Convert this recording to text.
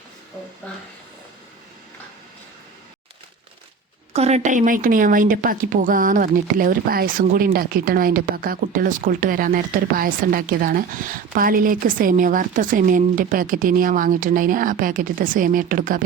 കുറേ ടൈം ആയിക്കണ ഞാൻ വൈൻഡപ്പാക്കി പോകാമെന്ന് പറഞ്ഞിട്ടില്ല. ഒരു പായസം കൂടി ഉണ്ടാക്കിയിട്ടാണ് വൈൻഡപ്പാക്കുക. കുട്ടികൾ സ്കൂളിൽ വരാൻ നേരത്തെ ഒരു പായസം ഉണ്ടാക്കിയതാണ്. പാലിലേക്ക് സേമിയ, വറുത്ത സേമിയന്റെ പാക്കറ്റിന് ഞാൻ വാങ്ങിയിട്ടുണ്ടായിന്. ആ പാക്കറ്റത്തെ സേമിയ ഇട്ടെടുക്കുക.